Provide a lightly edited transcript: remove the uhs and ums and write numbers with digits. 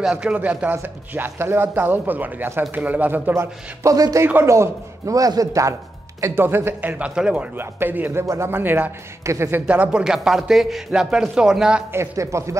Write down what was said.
Veas que los de atrás ya están levantados, pues bueno, ya sabes que no le vas a estorbar. Pues este dijo, no, no me voy a sentar. Entonces el vato le volvió a pedir de buena manera que se sentara, porque aparte la persona, pues iba